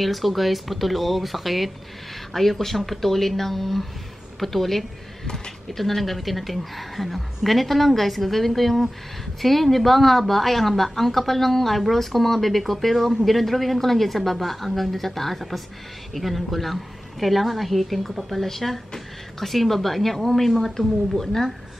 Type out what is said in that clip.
Nails ko, guys, putol oh, sakit. Ayoko siyang putulin ng putulin. Ito na lang gamitin natin. Ano. Ganito lang, guys, gagawin ko yung, see, di ba ang haba? Ay, ang haba. Ang kapal ng eyebrows ko, mga bebe ko. Pero dinodrawingan ko lang dyan sa baba hanggang dun sa taas. Tapos, iganon ko lang. Kailangan ahitin ko pa pala siya. Kasi yung baba niya, oh, may mga tumubo na.